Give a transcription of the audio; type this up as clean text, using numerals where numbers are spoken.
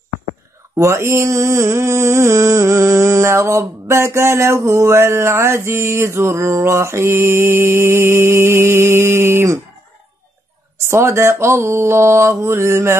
وإن ربك لهو العزيز الرحيم. صدق الله.